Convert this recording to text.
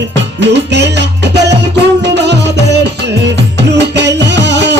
লুকাইলা, দয়াল কোন বা দেশে লুকাইলা।